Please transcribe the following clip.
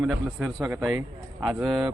मध्ये आपलं सर स्वागत आहे. आज.